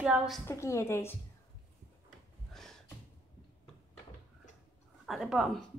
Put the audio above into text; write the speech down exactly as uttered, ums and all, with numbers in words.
How sticky it is at the bottom.